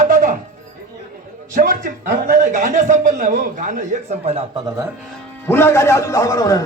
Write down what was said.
दादा शेवटची. हा, नाही नाही, गाणं संपलं नाही हो, गाणं एक संपायला आता दादा, पुन्हा गाणे अजून 10-12 होणार.